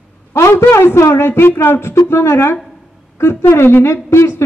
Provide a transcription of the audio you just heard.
6 ay sonra tekrar tutuklanarak Kırklareli'ne bir süre.